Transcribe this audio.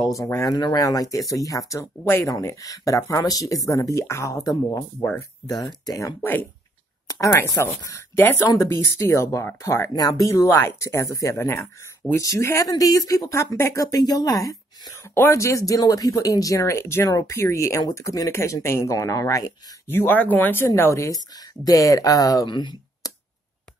Goes around and around like this. So you have to wait on it. But I promise you it's going to be all the more worth the damn wait. All right, so that's on the be still part. Now, be light as a feather. Now, with you having these people popping back up in your life, or just dealing with people in general period, and with the communication thing going on, right? You are going to notice that